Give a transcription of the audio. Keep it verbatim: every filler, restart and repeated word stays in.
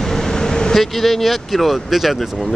平気でにひゃくキロ出ちゃうんですもんね。